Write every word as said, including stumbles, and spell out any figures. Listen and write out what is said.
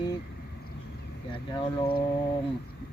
อยากจะเอาลง